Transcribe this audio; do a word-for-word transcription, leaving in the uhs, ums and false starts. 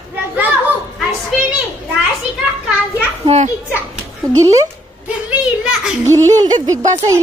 ರಘು, ಅಶ್ವಿನಿ, ರಾಶಿಕಾ, ಕಾವ್ಯ, ಹಾ. ಕಿಚ್ಚ. ಗಿಲ್ಲಿ? ಗಿಲ್ಲಿ ಇಲ್ಲ. ಗಿಲ್ಲಿ ಇಲ್ದೆ ಬಿಗ್ ಬಾಸ್.